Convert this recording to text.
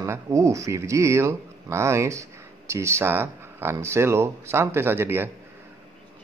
Virgil, nice. Cisa, Cancelo, santai saja dia.